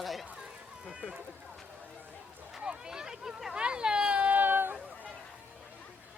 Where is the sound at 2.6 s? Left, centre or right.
Centre.